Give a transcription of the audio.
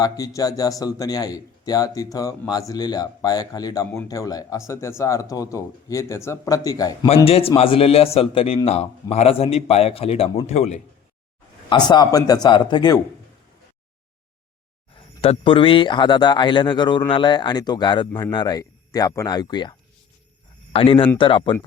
बाकीच्या ज्या सल्तनी आहे त्या तिथं माजलेल्या पायाखाली डांबून ठेवलाय असं त्याचा अर्थ होतो. हे त्याचं प्रतीक आहे. म्हणजेच माजलेल्या सल्तनींना महाराजांनी पायाखाली डांबून ठेवले असा आपण त्याचा अर्थ घेऊ. तत्पूर्वी हा दादा अहिल्यानगरवरून आलाय आणि तो गारद म्हणणार आहे, ते आपण ऐकूया आणि नंतर आपण.